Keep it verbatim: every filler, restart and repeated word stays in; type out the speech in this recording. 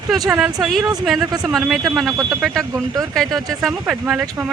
To channel. So ఈ రోజు మీ అందరి కోసం మనమైతే మన కొత్తపేట గుంటూరుకి అయితే వచ్చేసాము. పద్మాలక్ష్మి.